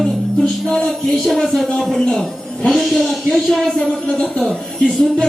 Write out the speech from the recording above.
कृष्णाला केशव असं नाव पडलं, म्हणून त्याला केशव असं म्हटलं जातं. ही सुंदर.